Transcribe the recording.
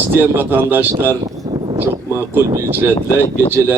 İsteyen vatandaşlar çok makul bir ücretle geceler.